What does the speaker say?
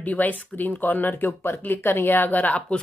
Device screen corner के ऊपर click करेंगे। अगर आपको